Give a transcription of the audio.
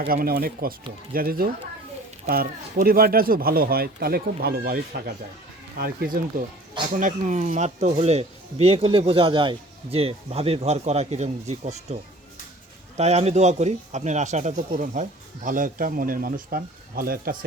থাকা মানে অনেক কষ্ট। যাতে তার পরিবারটা যদি ভালো হয় তাহলে খুব ভালোভাবে থাকা যায়। আর কিছু তো এখন এক মাত্র হলে বিয়ে করলে বোঝা যায় যে ভাবির ঘর করা কীরকম যে কষ্ট। তাই আমি দোয়া করি আপনার আশাটা তো পূরণ হয়, ভালো একটা মনের মানুষ পান, ভালো একটা।